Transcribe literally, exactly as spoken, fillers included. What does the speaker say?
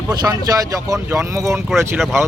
সঞ্চয় যখন জন্মগ্রহণ করেছিল ভারত।